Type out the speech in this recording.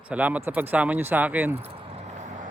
Salamat sa pagsama nyo sa akin.